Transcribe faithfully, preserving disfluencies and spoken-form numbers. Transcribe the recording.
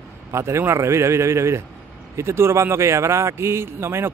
Para tener una red, mira, mira, mira, mira. Fíjate tú robando que habrá aquí no menos.